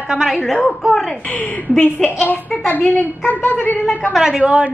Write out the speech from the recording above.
Cámara y luego corre. Dice, este también le encanta salir en la cámara. Digo, oh,